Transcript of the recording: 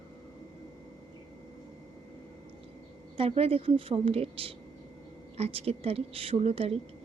তারপরে দেখুন from date, আজকের তারিখ 16 তারিখ।